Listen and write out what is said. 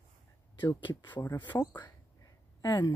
To keep for a fog. And